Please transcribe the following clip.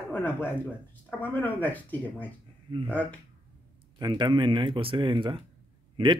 Ona bwanji watu. Amwamene ungachitire mwachi. Okay. Tantamene ikosebenza ndiye.